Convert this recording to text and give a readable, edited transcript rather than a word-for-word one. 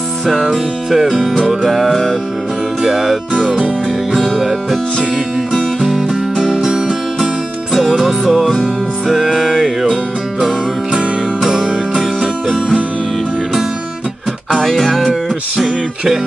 3点のラフガとフィギュアたち、その存在をドキドキしてみる。怪しげ。